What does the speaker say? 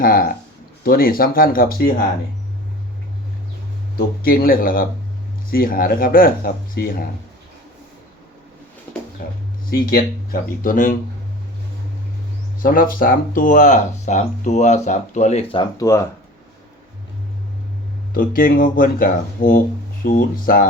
5ตัวนี้สำคัญครับ45นี่ ตัวเก่งเลขละครับ45นะครับเด้อครับ45ครับ47ครับอีกตัวหนึ่ง สำหรับ3ตัว3ตัว3ตัวเลข3ตัว ตัวเก่งของเพิ่นก็603